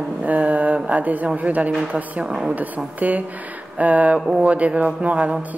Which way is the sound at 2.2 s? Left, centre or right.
Centre.